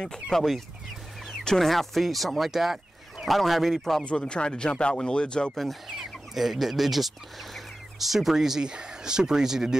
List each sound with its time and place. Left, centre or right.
0.0 s speech: centre
4.0 s speech: left
5.5 s speech: centre